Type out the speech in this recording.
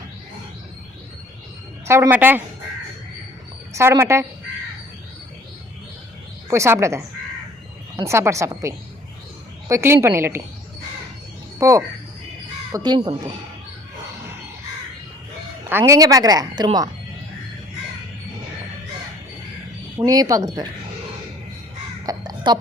சாப்பிட மாட்டேன், சாப்பிட மாட்டேன். போய் சாப்பிடாத. அந்த சாப்பாடு சாப்பிடு. போய் போய் க்ளீன் பண்ணு. இல்லாட்டி போ, போய் க்ளீன் பண்ணு போ. அங்கங்கே பார்க்குற திரும்ப உன்னையே பார்க்குது பாரு. தப்பு.